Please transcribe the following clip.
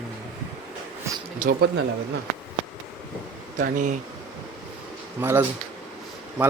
झोपत नाही लागत ना. तर आणि मला.